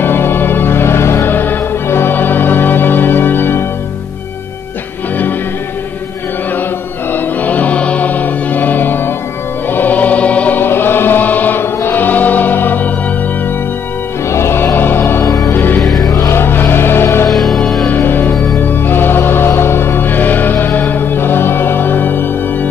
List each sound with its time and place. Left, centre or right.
0.0 s music: left
7.1 s music: left
10.6 s music: left
14.3 s music: left
15.2 s music: left
15.5 s music: left
15.8 s music: centre
16.1 s music: left
16.3 s choir: left
17.3 s music: centre
17.8 s music: left